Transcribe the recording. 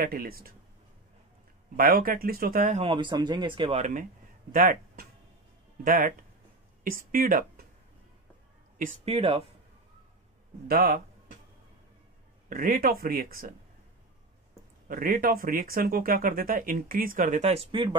Catalyst. Biocatalyst होता है, हम अभी समझेंगे इसके बारे में। That speed up the rate of reaction, rate of reaction को क्या कर देता है, इंक्रीज कर देता है, स्पीड।